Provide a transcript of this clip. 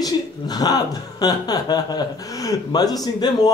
Nada. Mas assim, demora.